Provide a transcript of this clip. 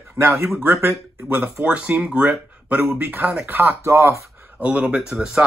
Now, he would grip it with a four-seam grip, but it would be kind of cocked off a little bit to the side.